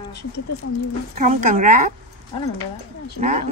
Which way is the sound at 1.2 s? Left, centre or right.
Right.